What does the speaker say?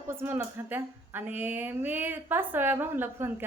नकोच म्हणत होत्या आणि मी 5-6 वेळा भाऊंना फोन केला.